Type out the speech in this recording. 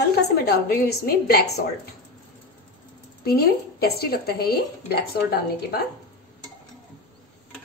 हल्का सा मैं डाल रही हूँ इसमें ब्लैक सॉल्ट। पीने में टेस्टी लगता है ये ब्लैक सॉल्ट डालने के बाद।